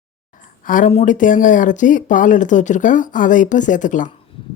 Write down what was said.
அரை மூடி தேங்காய் அரைச்சி பால் எடுத்து வச்சுருக்கேன். அதை இப்போ சேர்த்துக்கலாம்.